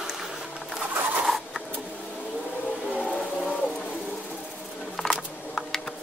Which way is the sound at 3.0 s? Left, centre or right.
Centre.